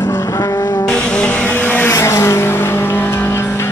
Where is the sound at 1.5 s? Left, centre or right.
Left.